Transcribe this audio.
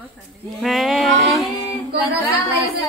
Con razón.